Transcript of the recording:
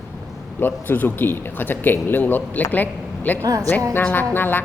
รถซูซูกิเนี่ยเขาจะเก่งเรื่องรถเล็กๆ เล็กเล็กน่ารักน่ารัก